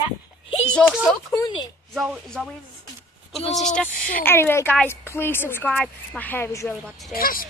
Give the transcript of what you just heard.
Zoe. Zoe's brother and sister. Anyway, guys, please subscribe. My hair is really bad today.